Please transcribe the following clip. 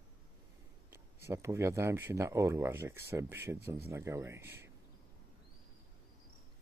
Zapowiadałem się na orła, rzekł Sęp, siedząc na gałęzi.